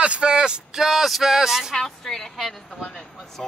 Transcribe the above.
Jaws Fest! Jaws Fest! That house straight ahead is the one that was.